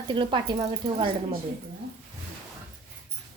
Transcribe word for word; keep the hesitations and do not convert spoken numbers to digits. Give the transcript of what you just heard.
तिकडं पाठीमागं ठेव गार्डनमध्ये.